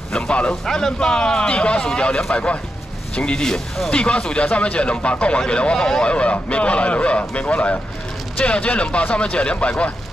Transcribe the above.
200了。来200。地瓜薯条200块，请你你的。地瓜薯条上面写200，讲完给了我看我好啊，没过来就好啊，没过来啊。这200上面写200块。